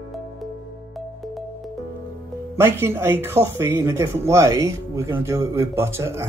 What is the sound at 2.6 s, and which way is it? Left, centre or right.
Speech, centre.